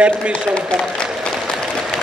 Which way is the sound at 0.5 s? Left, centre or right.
Left.